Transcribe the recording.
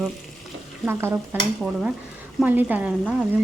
நான் கருவேப்பிலையும் போடுவேன். மல்லித்தழை இருந்தால் அதையும்.